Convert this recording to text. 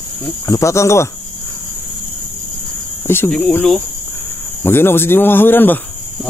Ano pa kang ka ba? Ay, Yung ulo. Magino, basta di mo mahawiran ba?